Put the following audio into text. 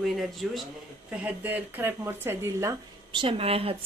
زوينات جوج. فهاد الكريب مرتديلا مشى مع هاد.